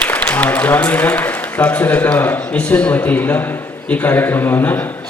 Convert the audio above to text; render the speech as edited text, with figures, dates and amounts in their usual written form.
ಗ್ರಾಮೀಣ ಸಾಕ್ಷರತಾ ಮಿಷನ್ ವತಿಯಿಂದ ಈ ಕಾರ್ಯಕ್ರಮವನ್ನು.